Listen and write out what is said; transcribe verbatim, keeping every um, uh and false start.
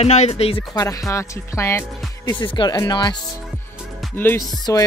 I know that these are quite a hearty plant. This has got a nice loose soil.